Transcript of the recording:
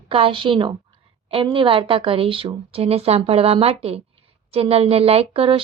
કાશીનો એમની વાર્તા કરીશું, જેને સાંભળવા માટે ચેનલને લાઈક કરો.